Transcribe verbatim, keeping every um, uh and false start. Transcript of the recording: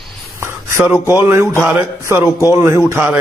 Sir वो call नहीं उठा रहे, सर वो कॉल नहीं उठा रहे।